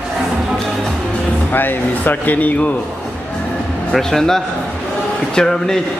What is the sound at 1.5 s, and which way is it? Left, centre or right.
A man's voice, left.